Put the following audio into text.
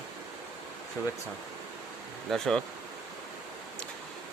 শুভেচ্ছা। দর্শক।